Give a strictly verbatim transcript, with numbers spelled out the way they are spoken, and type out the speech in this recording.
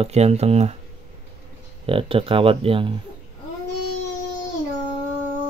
Bagian tengah ya, ada kawat yang.